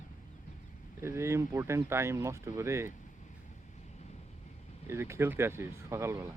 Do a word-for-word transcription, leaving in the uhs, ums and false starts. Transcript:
এই যে important time নষ্ট করে এই যে খেলতে আসি সকালবেলা।